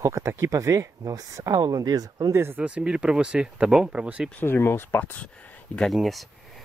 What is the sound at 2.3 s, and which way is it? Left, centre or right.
Speech, right.